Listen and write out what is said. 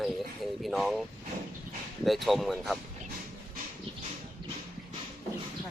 ให้พี่น้อง ได้ชมกันครับ